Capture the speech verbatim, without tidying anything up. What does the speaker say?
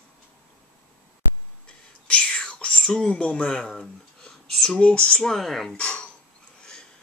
Sumo Man! Sumo Slam!